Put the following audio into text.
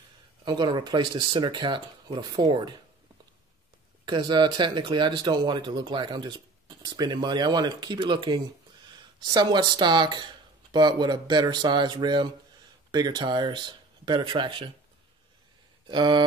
I'm going to replace this center cap with a Ford because technically I just don't want it to look like I'm just spending money. I want to keep it looking somewhat stock, but with a better size rim, bigger tires, better traction.